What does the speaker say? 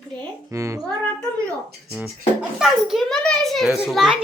A super.